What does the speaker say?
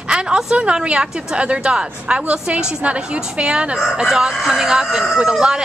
And also non-reactive to other dogs. I will say she's not a huge fan of a dog coming up and with a lot of